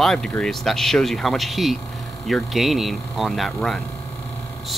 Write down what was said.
Degrees, that shows you how much heat you're gaining on that run.